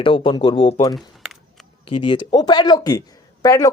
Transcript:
এটা ওপেন করবো। ওপেন কি দিয়েছে? ও প্যাডলক, কি প্যাডলক।